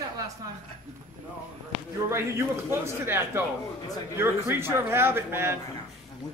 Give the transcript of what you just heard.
That last time. You were right here. You were close to that, though. You're a creature of habit, man.